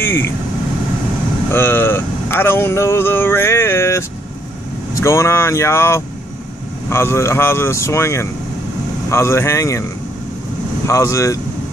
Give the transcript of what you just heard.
I don't know the rest. What's going on, y'all? How's it swinging? How's it hanging? How's it?